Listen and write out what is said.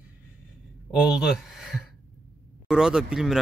Oldu. Burada bilmirəm.